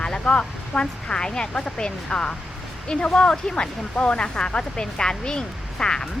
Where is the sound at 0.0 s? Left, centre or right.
Left.